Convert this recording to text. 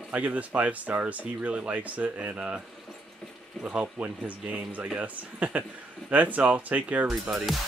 I give this 5 stars. He really likes it, and will help win his games, I guess. That's all. Take care, everybody.